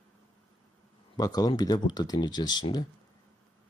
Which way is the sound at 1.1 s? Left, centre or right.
Centre.